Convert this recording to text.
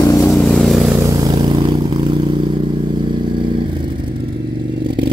(no speech)